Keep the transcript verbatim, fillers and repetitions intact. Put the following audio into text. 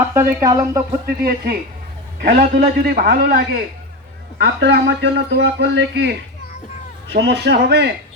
আপনাদেরকে আনন্দ ফুর্তি দিয়েছি। খেলাধুলা যদি ভালো লাগে, আপনারা আমার জন্য দোয়া করলে কি সমস্যা হবে?